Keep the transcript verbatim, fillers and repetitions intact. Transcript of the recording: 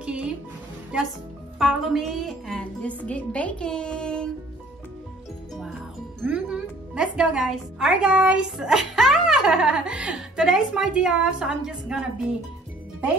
Just follow me and let's get baking. Wow. Mm-hmm. Let's go, guys. All right, guys. Today's my day off, so I'm just gonna be baking.